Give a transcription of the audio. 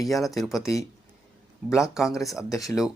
బియ్యాల Tirupati, black Congress అధ్యక్షులు.